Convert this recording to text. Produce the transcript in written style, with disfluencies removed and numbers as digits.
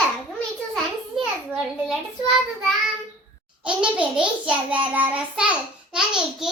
എല്ലാവർക്കും മീറ്റൂസ് ആൻഡ് സിയാസ് വേൾഡിലോട്ട് സ്വാഗതം. എന്റെ പേര് ഇഷ റസൽ. ഞാൻ LK.